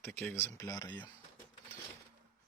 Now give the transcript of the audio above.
Такі екземпляри є.